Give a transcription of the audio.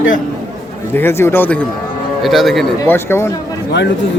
দেখেছি, ওটাও দেখিনি, এটা দেখিনি। বয়স কেমন?